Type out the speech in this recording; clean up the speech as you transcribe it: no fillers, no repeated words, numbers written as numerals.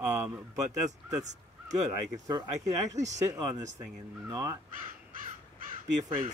But that's good. I could actually sit on this thing and not be afraid.